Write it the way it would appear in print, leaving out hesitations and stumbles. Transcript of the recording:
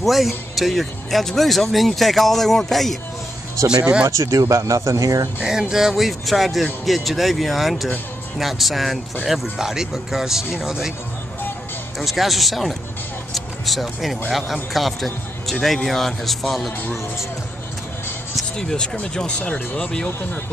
Wait till your eligibility's over, and then you take all they want to pay you. So maybe much ado about nothing here. And we've tried to get Jadaveon to not sign for everybody because, you know, those guys are selling it. So anyway, I'm confident Jadaveon has followed the rules. Steve, the scrimmage on Saturday, will that be open or